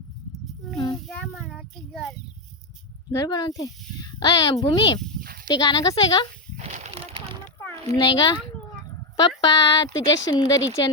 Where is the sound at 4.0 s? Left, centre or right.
Left.